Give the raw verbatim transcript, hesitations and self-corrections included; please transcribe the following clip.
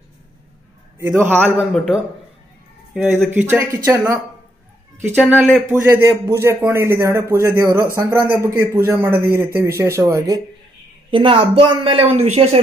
ಇದು ಹಾಲ್ ಬಂದ್ಬಿಟ್ಟು. ಇದು ಕಿಚನ್. ಕಿಚನ್ ಕಿಚನ್ನಲ್ಲಿ ಪೂಜೆ ದೇ ಪೂಜೆ ಕೋಣೆ ಇಲ್ಲಿದೆ ನೋಡಿ, ಪೂಜೆ ದೇವರು. ಸಂಕ್ರಾಂತಿ ಹಬ್ಬಕ್ಕೆ ಪೂಜೆ ಮಾಡೋದು ಈ ರೀತಿ ವಿಶೇಷವಾಗಿ. ಇನ್ನು ಹಬ್ಬ ಅಂದಮೇಲೆ ಒಂದು ವಿಶೇಷ.